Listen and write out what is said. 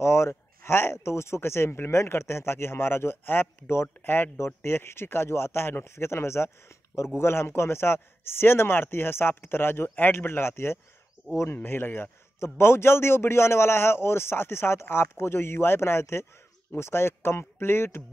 और है तो उसको कैसे इम्प्लीमेंट करते हैं ताकि हमारा जो app.ad.txt का जो आता है नोटिफिकेशन हमेशा, और गूगल हमको हमेशा सेंध मारती है सांप की तरह जो एड लगाती है, वो नहीं लगेगा। तो बहुत जल्द ही वो वीडियो आने वाला है। और साथ ही साथ आपको जो UI बनाए थे उसका एक कंप्लीट।